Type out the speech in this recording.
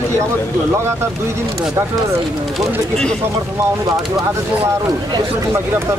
अब लगातार 2 दिन डाक्टर गोविन्द केसीको समर्थनमा आउनु भएको थियो, आज चाहिँ उहाँहरू तेस्रो दिनमा गिरफ्तार।